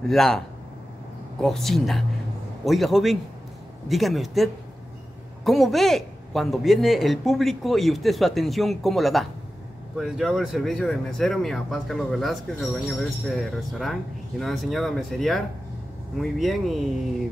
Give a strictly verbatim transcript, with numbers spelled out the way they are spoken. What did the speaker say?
La cocina. Oiga, joven, dígame usted, ¿cómo ve cuando viene el público y usted su atención, cómo la da? Pues yo hago el servicio de mesero, mi papá es Carlos Velázquez, el dueño de este restaurante, y nos ha enseñado a meserear muy bien y